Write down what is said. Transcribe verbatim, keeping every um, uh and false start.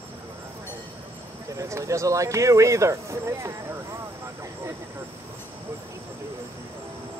Tim Hensley doesn't like you either. Tim Hensley. I don't really care.